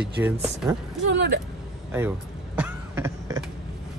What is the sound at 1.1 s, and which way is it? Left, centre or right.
Speech, right.